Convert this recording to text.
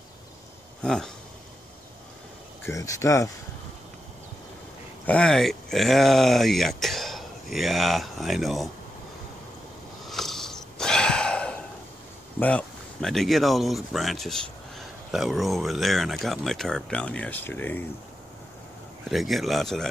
Huh. Good stuff. Alright. Yeah, yuck. Yeah, I know. Well, I did get all those branches that were over there, and I got my tarp down yesterday. I did get lots of that.